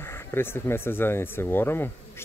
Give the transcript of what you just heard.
Predstavnik mesne zajednice u Oramu.